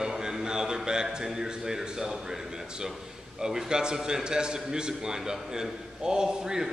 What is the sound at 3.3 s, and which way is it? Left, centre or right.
A man's voice, centre.